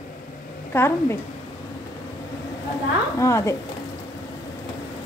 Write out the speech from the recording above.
కారం వేయి. అదే.